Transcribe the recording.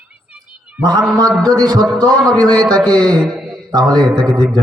মুহাম্মদ যদি সত্য নবী হয়ে থাকে তাহলে তাকে জিজ্ঞাসা।